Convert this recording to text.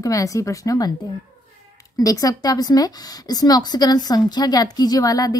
में ऐसे ही प्रश्न बनते हैं। देख सकते हैं आप इसमें ऑक्सीकरण संख्या ज्ञात कीजिए वाला।